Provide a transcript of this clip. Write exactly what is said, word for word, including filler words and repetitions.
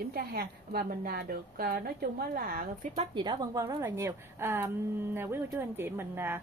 Kiểm tra hàng và mình được nói chung là feedback gì đó vân vân rất là nhiều. À, quý cô chú anh chị mình.